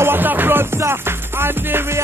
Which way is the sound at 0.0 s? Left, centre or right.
Right.